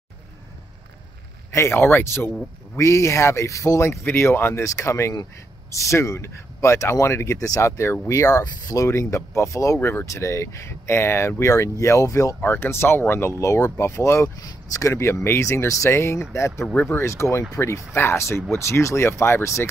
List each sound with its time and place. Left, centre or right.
1.5 s speech: left
2.7 s speech: left
9.8 s speech: left
13.4 s speech: left
14.4 s speech: left